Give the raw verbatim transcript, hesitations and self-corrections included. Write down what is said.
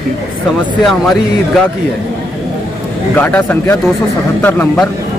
समस्या हमारी ईदगाह की है, गाटा संख्या दो सौ सतहत्तर नंबर।